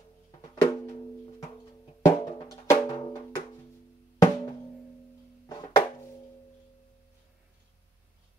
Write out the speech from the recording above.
(no speech)